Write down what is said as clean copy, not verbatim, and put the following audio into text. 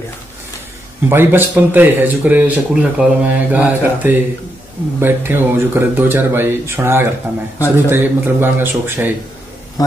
भाई बचपन ते है जो करे स्कूल सकाल में गाया करते बैठे हो जो करे दो चार भाई सुनाया करता मैं। शुरू ते मतलब गाने का शौक है।